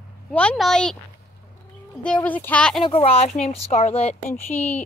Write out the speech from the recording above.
One night, there was a cat in a garage named Scarlet, and she